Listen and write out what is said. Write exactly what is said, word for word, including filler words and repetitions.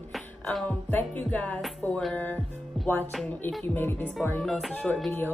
Um, thank you guys for watching if you made it this far. You know, it's a short video.